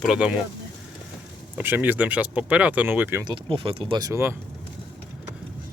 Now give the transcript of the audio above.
Продамо. В общем, їздимо зараз по Пирятину, вип'ємо тут кофе туди-сюди.